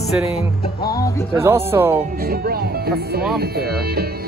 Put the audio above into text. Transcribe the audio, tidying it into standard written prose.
Sitting. There's also a swamp there.